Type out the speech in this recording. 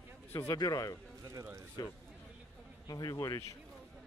Все, забираю. Забираю. Все. Ну, Григорьевич.